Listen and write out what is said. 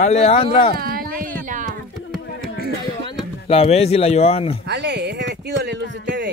Alejandra. La Bessie y la Joana. Ale, ese vestido le luce a ustedes.